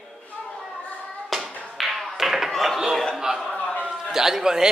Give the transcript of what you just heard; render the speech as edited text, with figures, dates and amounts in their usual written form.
Dad, you got an